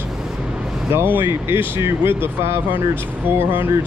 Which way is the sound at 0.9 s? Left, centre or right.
Right.